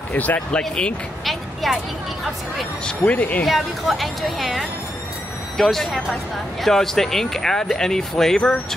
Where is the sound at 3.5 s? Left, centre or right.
Centre.